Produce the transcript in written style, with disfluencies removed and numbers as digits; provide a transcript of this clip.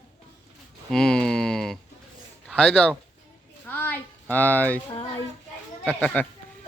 High দাও। High. High. High.